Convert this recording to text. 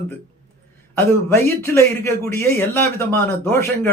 அது வயிற்றில் இருக்கக்கூடிய எல்லா விதமான தோஷங்கள்.